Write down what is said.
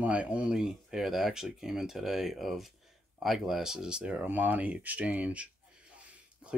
My only pair that actually came in today of eyeglasses. They're Armani Exchange.